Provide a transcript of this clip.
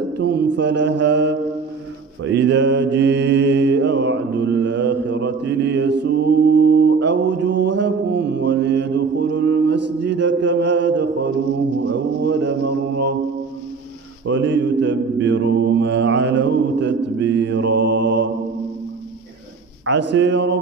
فلها. فإذا جاء وعد الآخرة ليسوء وجوهكم وليدخلوا المسجد كما دخلوه أول مرة وليتبروا ما علوا تتبيرا. عسى.